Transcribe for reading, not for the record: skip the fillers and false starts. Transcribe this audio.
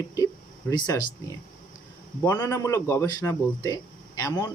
Research নিয়ে। বর্ণনামূলক গবেষণা বলতে এমন